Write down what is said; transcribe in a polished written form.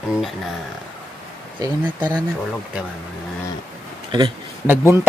Unya na. Sige na, tara na. Tulog ta, mama. Okay. Nagbunta.